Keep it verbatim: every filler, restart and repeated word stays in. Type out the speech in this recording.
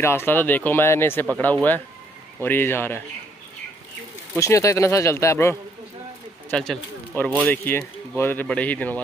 रास्ता तो देखो, मैंने इसे पकड़ा हुआ है और ये जा रहा है। कुछ नहीं होता, इतना सा चलता है ब्रो, चल चल। और वो देखिए, बहुत बड़े ही दिनों बाद।